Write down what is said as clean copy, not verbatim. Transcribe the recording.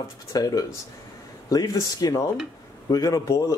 Potatoes. Leave the skin on. We're going to boil it.